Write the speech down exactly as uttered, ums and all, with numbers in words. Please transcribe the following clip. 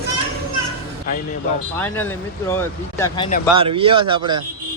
ખાઈને. તો ફાઇનલી મિત્રો, હવે પીઝા ખાઈને બહાર આવ્યા છે આપણે.